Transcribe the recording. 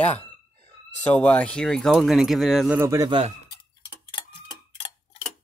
Yeah. So here we go. I'm going to give it a little bit of a